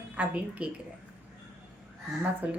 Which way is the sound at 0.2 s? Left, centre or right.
Centre.